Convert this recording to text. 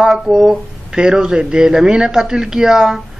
को फेरोज़ देलमी ने कत्ल किया।